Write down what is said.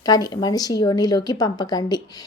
కానీ మనిషి యోనిలోకి పంపకండి.